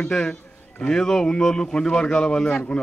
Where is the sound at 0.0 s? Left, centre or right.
Centre.